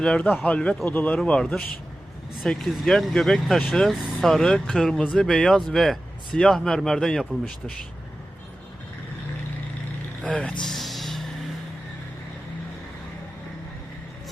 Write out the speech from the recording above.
Halvet odaları vardır. Sekizgen göbek taşı sarı, kırmızı, beyaz ve siyah mermerden yapılmıştır. Evet.